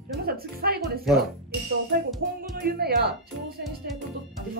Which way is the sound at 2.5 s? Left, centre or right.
Right.